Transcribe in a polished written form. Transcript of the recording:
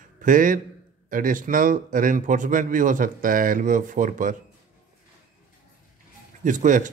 फिर additional reinforcement भी हो सकता है LBF 4 पर, जिसको।